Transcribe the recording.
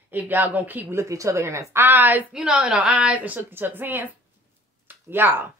If y'all gonna keep, we looked each other in our eyes, you know, in our eyes and shook each other's hands. Y'all.